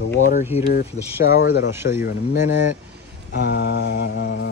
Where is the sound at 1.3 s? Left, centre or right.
Left.